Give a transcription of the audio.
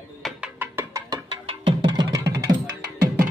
(no speech)